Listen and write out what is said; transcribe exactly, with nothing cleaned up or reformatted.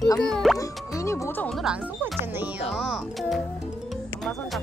안, 윤이 모자 오늘 안 쓰고 있잖아요. 엄마 손 잡.